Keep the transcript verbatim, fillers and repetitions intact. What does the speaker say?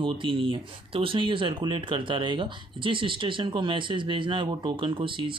होती नहीं है, तो उसमें ये सर्कुलेट करता रहेगा। जिस स्टेशन को मैसेज भेजना है वो टोकन को सीज।